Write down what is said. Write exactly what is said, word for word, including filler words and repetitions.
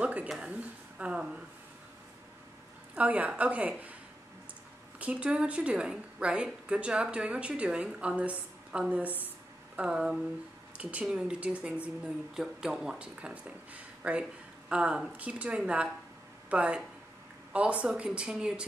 Look again. Um, oh yeah, okay. Keep doing what you're doing, right? Good job doing what you're doing on this, on this, um, continuing to do things even though you don't, don't want to kind of thing, right? Um, keep doing that, but also continue to